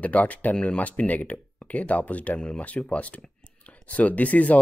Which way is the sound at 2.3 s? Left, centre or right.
Centre.